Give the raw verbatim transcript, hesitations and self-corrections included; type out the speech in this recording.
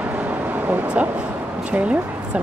Boats off the trailer. So